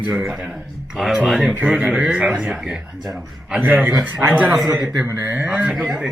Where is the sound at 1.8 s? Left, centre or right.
Centre.